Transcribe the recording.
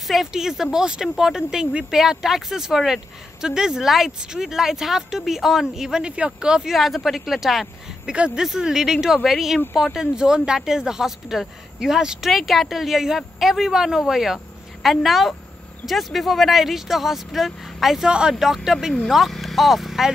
Safety is the most important thing. We pay our taxes for it. So these lights, street lights have to be on even if your curfew has a particular time, because this is leading to a very important zone, that is the hospital. You have stray cattle here, you have everyone over here. And now, just before when I reached the hospital, I saw a doctor being knocked off. I